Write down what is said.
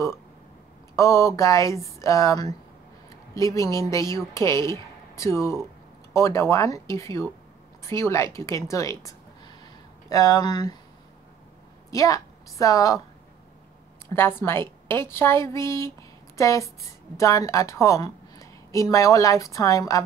All guys living in the UK to order one if you feel like you can do it. Yeah, so that's my HIV test done at home. In my whole lifetime, I've